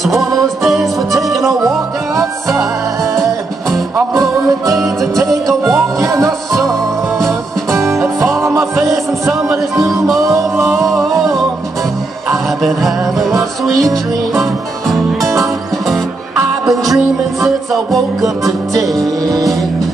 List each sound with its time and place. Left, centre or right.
0.2 s music: centre
5.9 s music: right
7.8 s music: centre
10.7 s music: centre
12.6 s music: centre
16.6 s music: centre